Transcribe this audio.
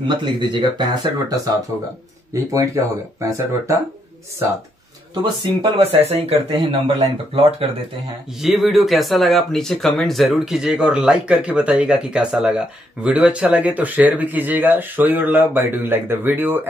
मत लिख दीजिएगा, 65/7 होगा। यही पॉइंट क्या होगा, 65/7। तो बस सिंपल, बस ऐसा ही करते हैं, नंबर लाइन पर प्लॉट कर देते हैं। ये वीडियो कैसा लगा आप नीचे कमेंट जरूर कीजिएगा और लाइक करके बताइएगा कि कैसा लगा। वीडियो अच्छा लगे तो शेयर भी कीजिएगा। Show your love by doing like the video.